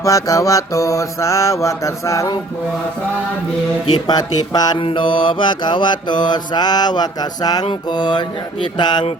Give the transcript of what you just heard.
Bhagavato sāvakasaṅgho, sāmīcipaṭipanno bhagavato sāvakasaṅgho, yadidaṃ